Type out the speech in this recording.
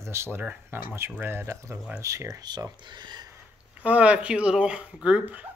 This litter, not much red otherwise here. So, cute little group.